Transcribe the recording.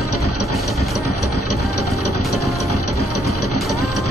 Go, go, go, go.